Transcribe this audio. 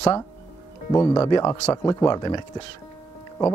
Bunda bir aksaklık var demektir. O